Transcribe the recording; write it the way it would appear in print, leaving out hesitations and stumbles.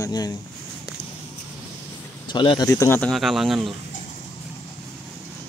Ini. Soalnya ada di tengah-tengah kalangan, lur.